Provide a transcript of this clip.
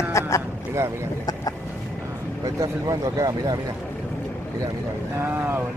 Mirá, mirá, mirá. Me está filmando acá, mirá, mirá. Mirá, mirá, mirá. Ah,